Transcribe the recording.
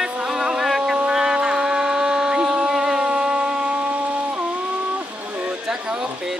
Song ꞌháu ꞌmá căn ꞌna lả. Chắc ꞌháu pên